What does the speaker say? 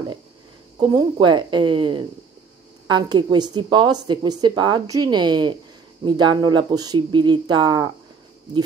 Comunque anche questi post e queste pagine mi danno la possibilità di